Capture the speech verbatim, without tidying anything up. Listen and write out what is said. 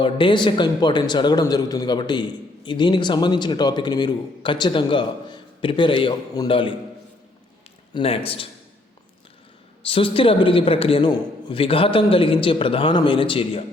Days యొక్క importance అడగడం జరుగుతుంది. కాబట్టి దీనికి సంబంధించిన టాపిక్ని మీరు ఖచ్చితంగా ప్రిపేర్ అయ్యి ఉండాలి. నెక్స్ట్, సుస్థిర అభివృద్ధి ప్రక్రియను విఘాతం కలిగించే ప్రధానమైన చర్య.